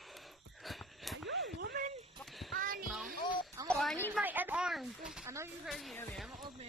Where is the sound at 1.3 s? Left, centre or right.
Right.